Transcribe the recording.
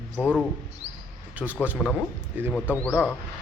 Bore చూసుకోవచ్చు మనము. ఇది మొత్తం కూడా.